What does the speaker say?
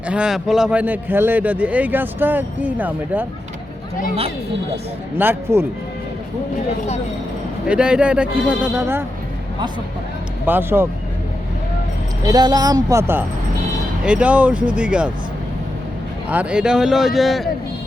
হ্যাঁ, পোলাপাইনে খেলে এটা দিয়ে। এই গাছটা কি নাম এটা? নাকফুল গাছ। নাকফুল। এটা এটা এটা কি পাতা দাদা? বাসক। এটা হলো আম পাতা, এটাও ওষুধি গাছ। আর এটা হলো ওই যে।